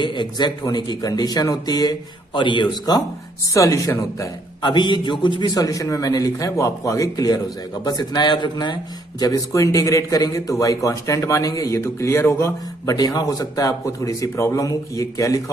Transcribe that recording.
Exact होने की condition होती है और ये उसका सॉल्यूशन होता है। अभी ये जो कुछ भी सॉल्यूशन में मैंने लिखा है वो आपको आगे क्लियर हो जाएगा, बस इतना याद रखना है। जब इसको इंटीग्रेट करेंगे तो y constant मानेंगे, ये तो क्लियर होगा, बट यहाँ हो सकता है आपको थोड़ी सी प्रॉब्लम हो कि ये क्या लिखा।